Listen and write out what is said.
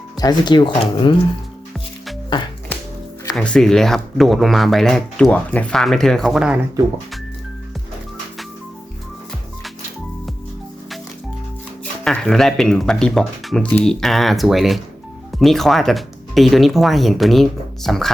ใช้ skill ของ อ่ะ หนังสือเลยครับ โดดลงมาใบแรกจั่วในฟาร์มใน turn เขาก็ได้นะจั่ว อ่ะเราได้เป็น buddy box เมื่อกี้สวยเลย นี่เขาอาจจะตีตัวนี้เพราะว่าเห็นตัวนี้สำคัญ